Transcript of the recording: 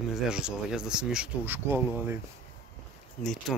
Me veš zove, jest da sam išao to u školu, ali ni to.